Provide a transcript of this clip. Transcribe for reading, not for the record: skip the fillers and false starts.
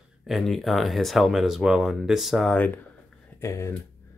And his helmet as well on this side, and